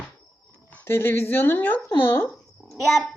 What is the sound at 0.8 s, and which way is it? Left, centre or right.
Speech, left.